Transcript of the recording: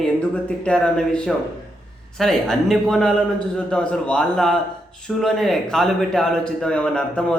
ఎందుకు తిట్టారన్న విషయం సరే అన్ని కోణాల నుంచి చూద్దాం. అసలు వాళ్ళ షూలోనే కాలు పెట్టి ఆలోచిద్దాం, ఏమన్నా అర్థం.